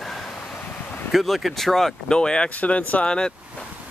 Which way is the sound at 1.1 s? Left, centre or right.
Centre.